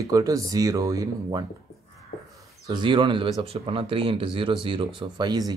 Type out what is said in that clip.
Equal to 0 in 1. So 0 ன்னு இதில் போய் சப்ஸ்டியூட் பண்ணால் 3 into 0 0. So 5 is.